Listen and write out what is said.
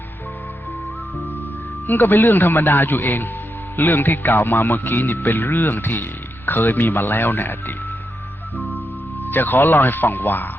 มันก็เป็นเรื่องธรรมดาอยู่เอง เรื่องที่กล่าวมาเมื่อกี้นี่เป็นเรื่องที่เคยมีมาแล้วในอดีต จะขอเล่าให้ฟังว่า